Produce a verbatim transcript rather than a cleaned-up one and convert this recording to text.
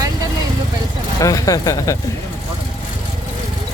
ಇನ್ನೂ ಬೆಳೆಸೋಣ.